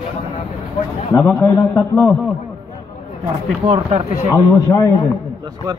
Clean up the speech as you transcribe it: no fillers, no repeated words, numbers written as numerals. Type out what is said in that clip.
Lamang kayo ng tatlo. 34-37. Al Rushaid.